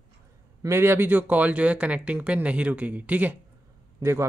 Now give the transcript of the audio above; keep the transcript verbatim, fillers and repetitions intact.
मेरी अभी जो कॉल जो है कनेक्टिंग पे नहीं रुकेगी, ठीक है। देखो।